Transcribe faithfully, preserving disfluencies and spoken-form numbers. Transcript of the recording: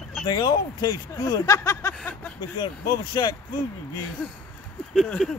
They all taste good because Bubba Shack Food Reviews.